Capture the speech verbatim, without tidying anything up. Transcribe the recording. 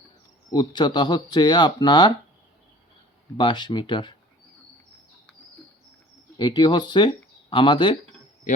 উচ্চতা হচ্ছে আপনার বাইশ মিটার। এটি হচ্ছে আমাদের।